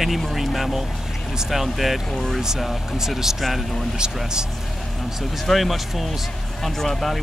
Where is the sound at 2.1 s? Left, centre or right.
Centre.